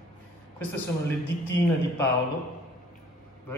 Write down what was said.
Queste sono le ditine di Paolo.